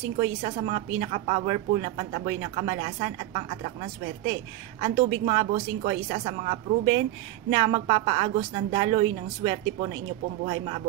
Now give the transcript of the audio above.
Ko ay isa sa mga pinaka-powerful na pantaboy ng kamalasan at pang-attract ng swerte. Ang tubig, mga bossing ko, ay isa sa mga proven na magpapaagos ng daloy ng swerte po ng inyo pong buhay, mga